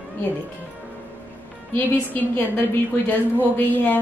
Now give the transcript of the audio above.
ये देखिए, ये भी स्किन के अंदर बिल्कुल जज्ब हो गई है।